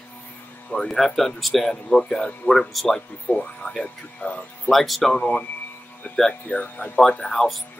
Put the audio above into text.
Well, you have to understand and look at what it was like before. I had flagstone on the deck here. I bought the house.